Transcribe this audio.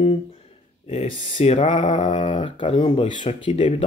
Será? Caramba, isso aqui deve dar.